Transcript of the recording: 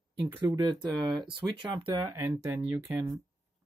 Included switch up there, and then you can